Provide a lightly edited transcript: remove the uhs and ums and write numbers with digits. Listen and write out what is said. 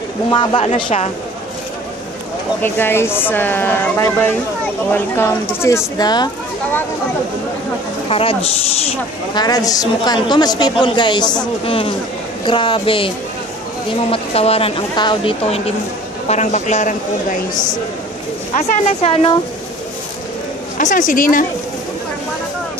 Bumaba na siya. Okay guys, bye-bye. Welcome. This is the Haraj. Haraj Mukan. Too much people, guys. Grabe. Hindi mo matatawaran ang tao dito. Hindi mo, parang Baclaran po, guys. Asan na siya, ano? Asan si Dina?